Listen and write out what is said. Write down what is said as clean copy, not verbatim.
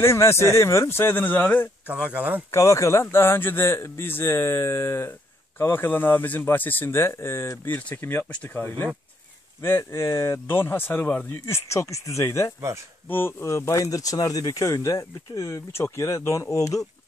Ben söyleyemiyorum. Soyadınız abi? Kavakalan. Kavakalan. Daha önce de biz Kavakalan abimizin bahçesinde bir çekim yapmıştık haliyle. Ve don hasarı vardı. Çok üst düzeyde. Var. Bu Bayındır Çınardibi köyünde birçok yere don oldu.